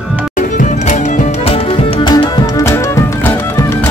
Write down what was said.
(no speech)